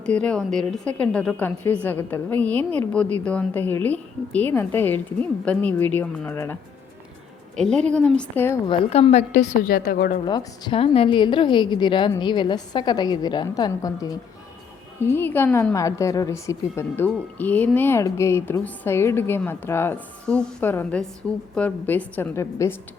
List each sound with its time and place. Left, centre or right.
0.0 s a woman's voice: centre
8.6 s a woman's voice: left
10.2 s a woman's voice: centre